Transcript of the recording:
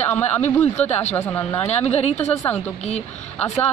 आम्ही भुलतो त्या आश्वासनांना आणि आम्ही घरी तसंच सांगतो की असं.